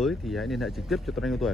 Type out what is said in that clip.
Thì hãy liên hệ trực tiếp cho Tuấn Anh Ô tô.